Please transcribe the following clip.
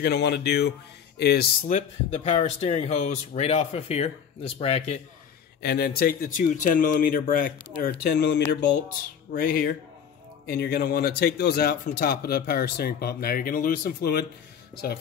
You're going to want to do is slip the power steering hose right off of here, this bracket, and then take the two 10 millimeter bracket or 10 millimeter bolts right here, and you're going to want to take those out from top of the power steering pump. Now you're going to lose some fluid, so if